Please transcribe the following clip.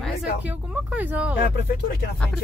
Mas aqui alguma coisa, ó. É a prefeitura aqui na frente.